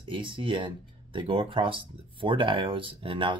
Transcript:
AC in, they go across four diodes, and now